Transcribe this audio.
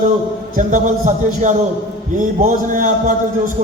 చింతపల్లి సతీష్ గారు ఈ భోజన ఏర్పాట్లు చూసుకుంటున్నారు.